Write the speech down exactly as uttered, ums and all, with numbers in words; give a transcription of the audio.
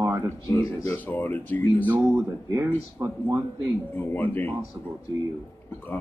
Heart of Jesus, That's heart of we Jesus. know that there is but one thing One thing. impossible to you.